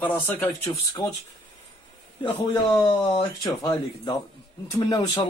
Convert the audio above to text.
راسك، راك تشوف سكوتش يا خويا، راك تشوف هاي ليك الدار. نتمناو ان شاء.